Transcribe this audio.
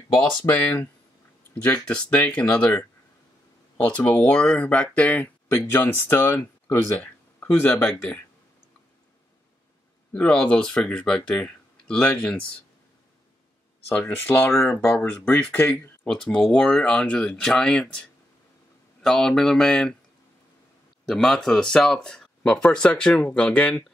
Boss Man, Jake the Snake, another Ultimate Warrior back there. Big John Studd. Who's that? Who's that back there? Look at all those figures back there. Legends. Sergeant Slaughter, Barber's Briefcase, Ultimate Warrior, Andre the Giant, Dollar Miller Man, the Mouth of the South. My first section, we're going again.